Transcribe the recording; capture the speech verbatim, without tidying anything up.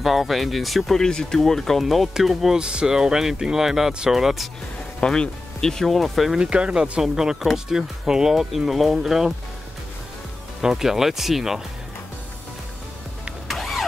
Valve engine, super easy to work on, no turbos or anything like that. So that's, I mean, if you want a family car, that's not gonna cost you a lot in the long run. Okay, let's see now.